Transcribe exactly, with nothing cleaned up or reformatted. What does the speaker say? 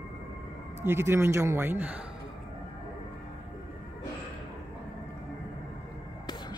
I aquí tenim en John Wayne.